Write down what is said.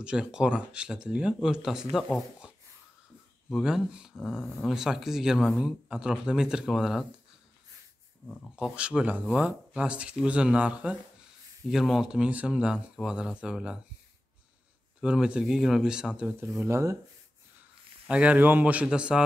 Burchak qora ishlatilgan, o'rtasida oq bo'lgan, 18-20 ming atrofida metr kvadrat qoqish bo'ladi va plastikni o'zini narxi 26 ming so'mdan kvadrati bo'ladi. 4 metrga 25 santimetr bo'ladi. Agar yonboshida sal.